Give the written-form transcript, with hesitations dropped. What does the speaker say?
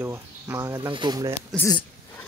ดูมากันทั้งกลุ่มเลย